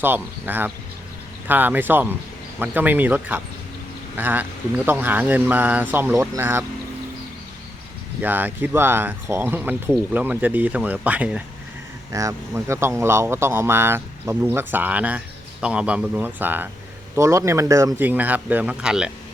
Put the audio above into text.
ซ่อมนะครับ ถ้าไม่ซ่อมมันก็ไม่มีรถขับ นะฮะคุณก็ต้องหาเงินมาซ่อมรถนะครับ อย่าคิดว่าของมันถูกแล้วมันจะดีเสมอไปนะครับ มันก็ต้องเราก็ต้องเอามาบำรุงรักษานะ ต้องเอามาบำรุงรักษา ตัวรถเนี่ยมันเดิมจริงนะครับ เดิมทั้งคันแหละ